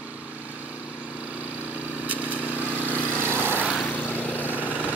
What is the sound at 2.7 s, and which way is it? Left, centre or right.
Lawn mower, left.